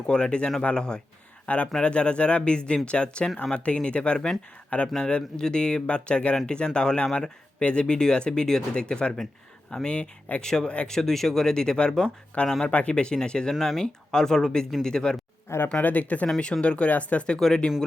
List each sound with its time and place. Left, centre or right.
0.1 s speech: centre
10.4 s speech: centre
12.7 s speech: left
15.4 s speech: left
15.8 s speech: left